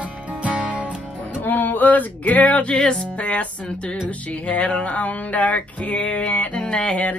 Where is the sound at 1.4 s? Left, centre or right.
Left.